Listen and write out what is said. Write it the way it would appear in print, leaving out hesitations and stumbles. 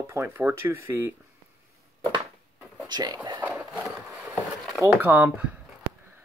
0.42 feet chain. Full comp.